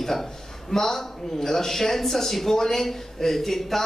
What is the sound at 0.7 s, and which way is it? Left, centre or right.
Speech, centre.